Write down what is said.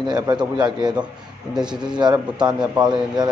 ꯑꯦꯄ꯭ꯂꯥꯏ ꯇꯧꯕ ꯌꯥꯒꯦ? ꯑꯗꯣ ꯏꯟꯗꯤꯌꯟ ꯁꯤꯇꯤꯖꯟ ꯌꯥꯔꯦ, ꯚꯨꯇꯥꯟ, ꯅꯦꯄꯥꯜ, ꯏꯟꯗꯤꯌꯥ꯫